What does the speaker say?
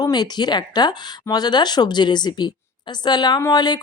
মেথির একটা মজাদার সবজি রেসিপি। আসসালামু আলাইকুম।